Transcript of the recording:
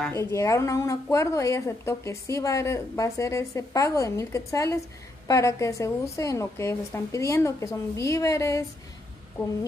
Llegaron a un acuerdo, ella aceptó que sí va a hacer ese pago de 1000 quetzales para que se use en lo que ellos están pidiendo, que son víveres, comida.